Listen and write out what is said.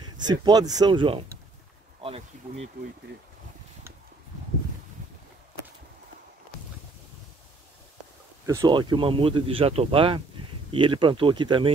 Cipó de São João. Olha que bonito o ipê. Pessoal, aqui uma muda de jatobá. E ele plantou aqui também.